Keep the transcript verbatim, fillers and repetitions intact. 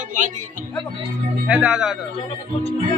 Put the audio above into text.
হ্যাঁ, দাঁড়া দাঁড়া দাঁড়া।